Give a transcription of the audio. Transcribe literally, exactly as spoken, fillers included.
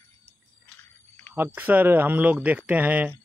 अक्सर हम लोग देखते हैं।